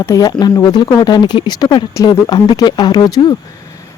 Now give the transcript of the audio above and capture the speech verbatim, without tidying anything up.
తాతయ్య నన్ను వదులుకోవడానికి ఇష్టపడట్లేదు. అందుకే ఆ రోజు.